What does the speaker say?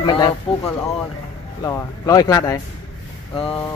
មិនដែរ ពូក៏ល្អ ល្អល្អឯខ្លះដែរ។ អឺ។